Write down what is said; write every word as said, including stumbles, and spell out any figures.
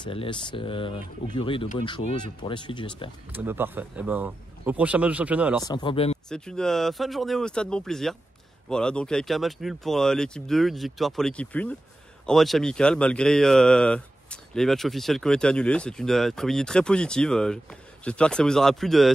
Ça laisse euh, augurer de bonnes choses pour la suite, j'espère. Eh ben, parfait. Eh ben, au prochain match de championnat alors. Sans problème. C'est une euh, fin de journée au stade Monplaisir. Voilà, donc avec un match nul pour euh, l'équipe deux, une victoire pour l'équipe un en match amical, malgré euh, les matchs officiels qui ont été annulés. C'est une après-midi très positive. J'espère que ça vous aura plu de